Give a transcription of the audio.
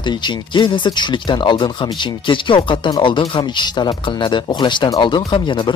Iching. Keyin esa tushlikdan oldin ham iching. Kechki ovqatdan oldin ham ichish talab qilinadi. Uxlashdan oldin ham yana bir.